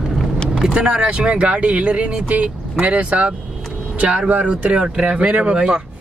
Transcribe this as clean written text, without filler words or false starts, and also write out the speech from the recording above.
इतना रश में गाड़ी हिल रही नहीं थी, मेरे साहब 4 बार उतरे और ट्रैफिक मेरे पापा।